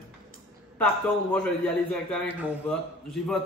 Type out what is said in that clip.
Par contre, moi, je vais y aller directement avec mon vote. J'ai voté.